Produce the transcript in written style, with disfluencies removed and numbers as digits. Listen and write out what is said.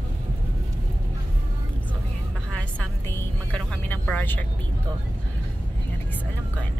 So, ayan. Baka someday magkaroon kami ng project dito. Ayan, guys, alam ko na.